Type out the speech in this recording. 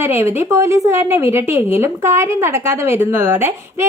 രേവതി പോലീസുകാരനെ വിരട്ടിയെങ്കിലും കാര്യം നടക്കാതെ വരുന്നതോടെ.